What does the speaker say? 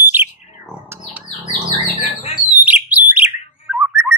(no speech)